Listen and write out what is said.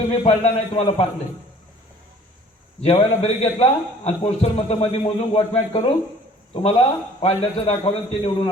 तुम्ही पडला नाही, तुम्हाला पाडलंय. जेवायला ब्रेक घेतला आणि पोस्टर मतामध्ये मोजून गोटमॅट करून तुम्हाला पाडल्याचं दाखवलं आणि ते निवडून.